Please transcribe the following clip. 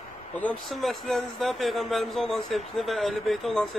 Hocam, sizin vəsilənizdə Peyğəmbərimizə olan sevgini və Əhl-i Beytə olan